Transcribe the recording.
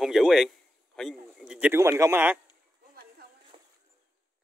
Hung dữ quá vậy. Vịt của mình không á hả?